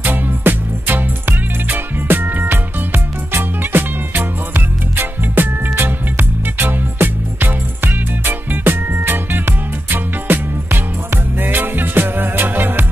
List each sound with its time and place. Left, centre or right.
0.0 s music: right